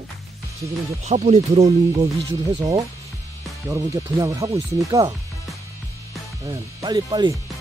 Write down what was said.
지금 이제 화분이 들어오는 거 위주로 해서 여러분께 분양을 하고 있으니까, 예, 빨리빨리.